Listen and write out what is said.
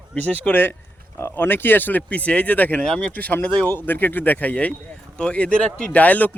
বিশেষ করে অনেকেই আসলে পিছিয়ে। এই যে দেখেন, আমি একটু সামনে যাই, ওদেরকে একটু দেখাই। এই তো এদের একটি ডায়লগ।